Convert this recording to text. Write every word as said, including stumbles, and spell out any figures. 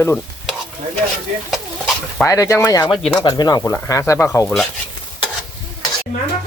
รุ่น ไปเดี๋ยวจังมาอยากมากินน้ำกันพี่น้องพุ่นละหาใส่ปลาเขาพุ่นละ มามา